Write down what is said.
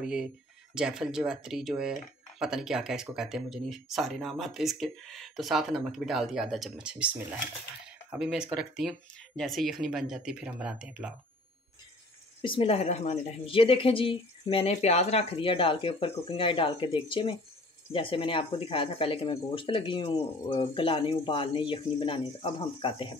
ये जायफल जवैत्री जो है, पता नहीं क्या क्या इसको कहते हैं, मुझे नहीं सारे नाम आते इसके। तो साथ नमक भी डाल दिया आधा चम्मच। बिस्मिल्लाह। अभी मैं इसको रखती हूँ, जैसे यखनी बन जाती है फिर हम बनाते हैं पुलाव। बिस्मिल्लाहिर्रहमानिर्रहीम। ये देखें जी, मैंने प्याज रख दिया डाल के ऊपर, कुकिंग ऑयल डाल के देगचे में, जैसे मैंने आपको दिखाया था पहले कि मैं गोश्त लगी हूँ गलाने उबालने यखनी बनाने। तो अब हम पकाते हैं।